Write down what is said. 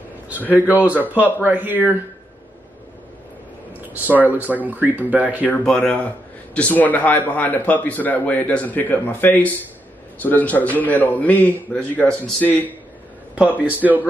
So here goes our pup right here. Sorry, it looks like I'm creeping back here, but just wanted to hide behind the puppy so that way it doesn't pick up my face, so it doesn't try to zoom in on me. But as you guys can see, puppy is still growing.